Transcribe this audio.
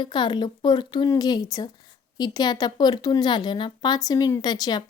कारलं परतून घ्यायचं. इथे आता परतून झालं ना, 5 मिनिटाची.